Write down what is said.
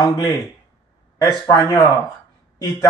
Anglais, espagnol, italien.